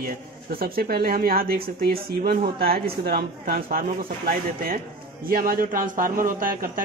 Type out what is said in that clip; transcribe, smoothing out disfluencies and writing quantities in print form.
है। तो सबसे पहले हम यहाँ देख सकते हैं ये C1 होता है जिसके द्वारा हम ट्रांसफार्मर को सप्लाई देते हैं। ये हमारा जो ट्रांसफार्मर होता है करता।